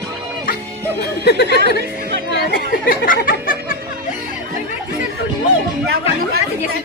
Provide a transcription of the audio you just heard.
Sige.